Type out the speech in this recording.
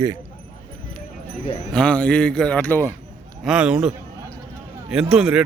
ఇక అట్లా ఉండు. ఎంత ఉంది రేట్?